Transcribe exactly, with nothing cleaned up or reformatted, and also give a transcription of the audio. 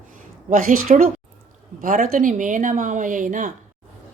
వశిష్ఠుడు భరతుని మేనమామయైన.